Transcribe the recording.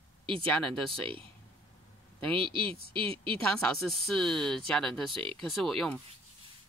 一家人的水，等于一汤勺是4家人的水，可是我用。